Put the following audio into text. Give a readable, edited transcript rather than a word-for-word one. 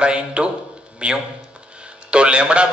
Into mu. તો lambda.